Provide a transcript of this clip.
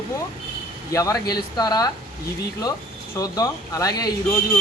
ఎవరు గెలుస్తారా ఈ వీక్లో చూద్దాం. అలాగే ఈరోజు.